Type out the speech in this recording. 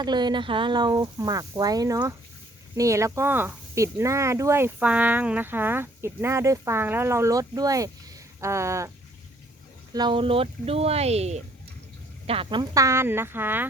เลยนะคะ เราหมักไว้เนาะ นี่แล้วก็ปิดหน้าด้วยฟางนะคะ ปิดหน้าด้วยฟางแล้วเราลดด้วย กากน้ำตาลนะคะ